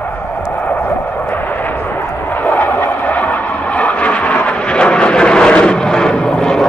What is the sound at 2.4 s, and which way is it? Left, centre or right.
Vehicle, left.